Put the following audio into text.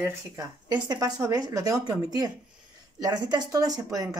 Alérgica. Este paso, ¿ves? Lo tengo que omitir. Las recetas todas se pueden cambiar.